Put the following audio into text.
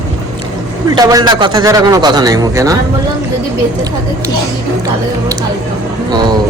উল্টা পাল্টা কথা ছাড়া কোনো কথা নেই মুখে, না? আমি বললাম যদি বেঁচে থাকে খিচুড়িটা তাহলে আবার কালকে খাবো। ও।